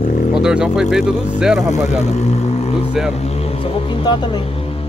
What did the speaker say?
O motorzão foi feito do zero, rapaziada. Do zero. Só vou pintar também.